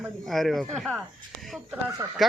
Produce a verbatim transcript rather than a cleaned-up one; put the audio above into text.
अरे बापरे. हा, खूप त्रास होता. का?